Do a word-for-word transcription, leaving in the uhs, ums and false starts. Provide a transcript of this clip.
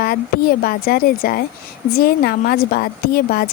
বাদ দিয়ে বাজারে যায়, যে নামাজ বাদ দিয়ে বাজার।